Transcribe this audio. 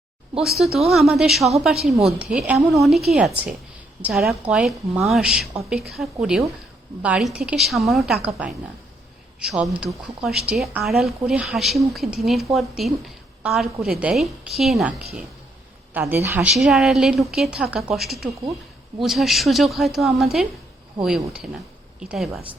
বস্তুত আমাদের সহপাঠীর মধ্যে এমন অনেকেই আছে যারা কয়েক মাস অপেক্ষা করেও বাড়ি থেকে সামান্য টাকা পায় না। সব দুঃখ কষ্টে আড়াল করে হাসি মুখে দিনের পর দিন পার করে দেয় খেয়ে না খেয়ে। তাদের হাসির আড়ালে লুকিয়ে থাকা কষ্টটুকু বোঝার সুযোগ হয়তো আমাদের হয়ে ওঠে না। এটাই বাস্তব।